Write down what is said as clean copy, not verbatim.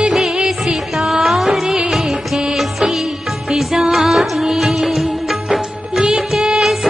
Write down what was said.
सितारे कैसी फिज़ाएं, ये कैसी।